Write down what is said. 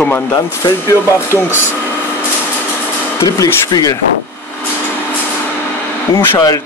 Kommandant Feldbeobachtungs Triplexspiegel. Umschalt.